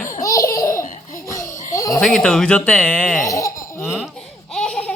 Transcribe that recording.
동생이 더 의젓대. 응?